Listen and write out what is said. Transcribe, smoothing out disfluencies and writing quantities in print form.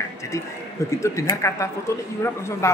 Jadi begitu dengar kata Photonik Europe langsung tahu.